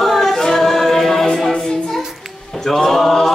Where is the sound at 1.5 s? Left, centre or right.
Centre.